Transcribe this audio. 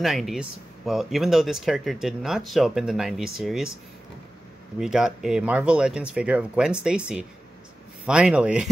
90s, well, even though this character did not show up in the 90s series, we got a Marvel Legends figure of Gwen Stacy. Finally!